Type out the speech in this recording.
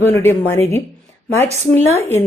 இவனுடைய மனைவி மேக்ஸ்மில்லா.